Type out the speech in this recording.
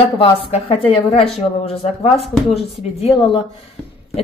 Закваска. Хотя я выращивала уже закваску, тоже себе делала.